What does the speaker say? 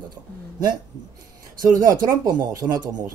だと。ね。それではトランプはもうその後もう。